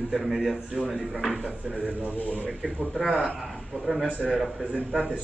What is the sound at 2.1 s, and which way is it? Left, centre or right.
Speech, left.